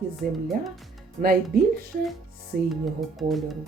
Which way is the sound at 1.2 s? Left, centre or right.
Right.